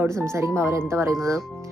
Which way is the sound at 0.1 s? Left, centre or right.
Right.